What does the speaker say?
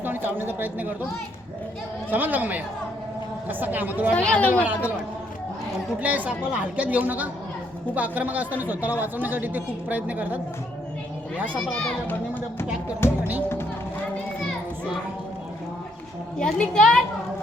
आणि चावण्याचा प्रयत्न करतो. समजलं का माया कसं काम तुला वाटलं? आदल वाट, आदल वाट. पण कुठल्याही सापाला हलक्यात घेऊ नका. खूप आक्रमक असताना स्वतःला वाचवण्यासाठी ते खूप प्रयत्न करतात. तर या सापाला आता या बरणीमध्ये आपण पॅक करतो आणि यातली काय?